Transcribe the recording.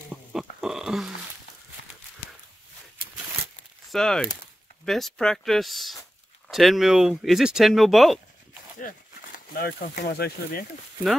So, best practice, 10 mil, is this 10 mil bolt? Yeah, no compromisation of the anchor? No.